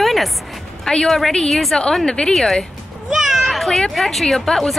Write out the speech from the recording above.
Join us. Are you already user on the video? Yeah. Cleopatra, your butt was